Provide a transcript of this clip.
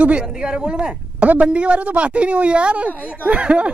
तू भी बंदी के बारे में बोलूं मैं? अबे बंदी के बारे में तो बात ही नहीं हुई यार।